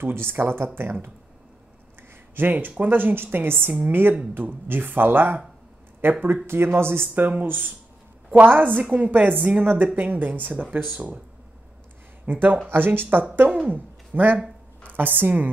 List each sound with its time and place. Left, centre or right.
0.0 s a woman's voice: right
2.0 s a sound: right
2.8 s a woman's voice: right
7.2 s speech: right
12.3 s a woman's voice: right